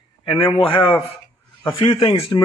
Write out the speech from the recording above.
And then we'll have a few things to move.